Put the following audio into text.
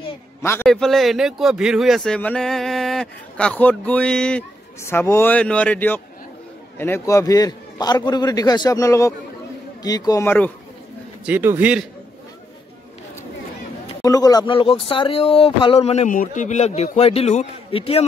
মাক এইফালে এনেকুৱা ভিৰ হৈ আছে, মানে কাষত গৈ চাবই নোৱাৰে দিয়ক, এনেকুৱা ভিৰ। পাৰ কৰি কৰি দেখুৱাইছোঁ আপোনালোকক, কি ক'ম আৰু, যিহেতু ভিৰ। বন্ধুসকল, আপোনালোকক চাৰিওফালৰ মানে মূৰ্তিবিলাক দেখুৱাই দিলোঁ। এতিয়া।